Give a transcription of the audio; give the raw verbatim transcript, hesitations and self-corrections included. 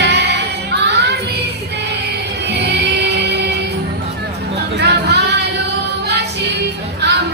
আমরা ভালোবাসি।